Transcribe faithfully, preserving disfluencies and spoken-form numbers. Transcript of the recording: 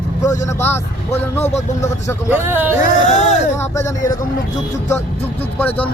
প্রয়োজনে বাস, প্রয়োজনে নৌপথ বন্ধ করতে সক্ষম হবে। এবং আপনারা জানেন, এরকম লোক যুগ যুগ যুগ যুগ পরে জন্ম।